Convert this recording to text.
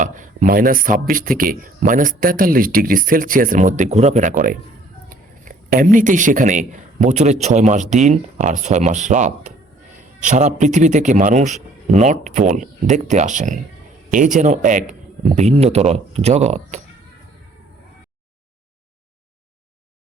-26 থেকে -43 ডিগ্রি সেলসিয়াসের মধ্যে ঘোরাফেরা করে। এমনিতেই সেখানে বছরে 6 মাস দিন আর 6 মাস রাত। সারা পৃথিবী থেকে মানুষ নর্থ পোল দেখতে আসেন। এই যেন এক ভিন্নতর জগৎ।